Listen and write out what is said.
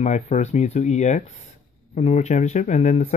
My first Mewtwo EX from the World Championship, and then the